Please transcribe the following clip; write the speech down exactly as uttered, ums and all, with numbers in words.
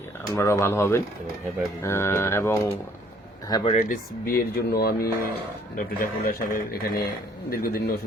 আপনারাও ভালো হবেন। আহ, এবং হেপাটাইটিস বি এর জন্য আমি ডক্টর জাফরুল্লাহ সাহেবের এখানে দীর্ঘদিন ওষুধ।